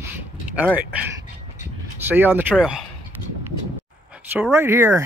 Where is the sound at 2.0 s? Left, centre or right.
Centre.